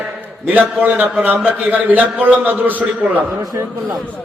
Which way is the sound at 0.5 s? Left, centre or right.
Right.